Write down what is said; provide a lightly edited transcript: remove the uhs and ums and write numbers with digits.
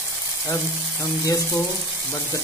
अब हम गैस को बंद कर।